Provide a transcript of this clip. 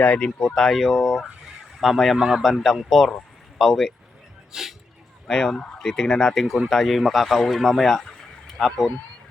Din po tayo mamaya mga bandang 4 pauwi. Ngayon, titingnan natin kung tayo yung makakauwi mamaya hapon.